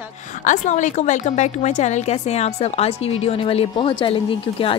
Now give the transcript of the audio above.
अस्सलाम वालेकुम, welcome back to my channel. कैसे हैं आप सब? आज की वीडियो होने वाली है बहुत चैलेंजिंग, क्योंकि आज